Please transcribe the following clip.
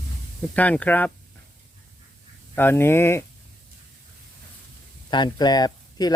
ทุกท่านครับ ตอนนี้ ถ่านแกลบที่